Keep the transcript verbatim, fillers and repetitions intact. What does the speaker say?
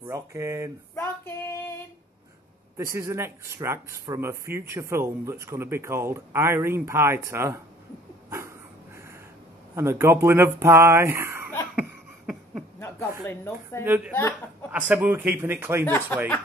Rocking. Rocking. This is an extract from a future film that's going to be called Irene Piter and the Goblin of Pie. Not goblin nothing. I said we were keeping it clean this week.